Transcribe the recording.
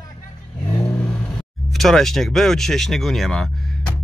Wczoraj śnieg był, dzisiaj śniegu nie ma.